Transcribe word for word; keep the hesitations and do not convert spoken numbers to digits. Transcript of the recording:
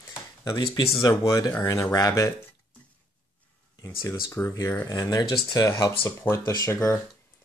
Now these pieces of wood are in a rabbet. You can see this groove here, and they're just to help support the sugar.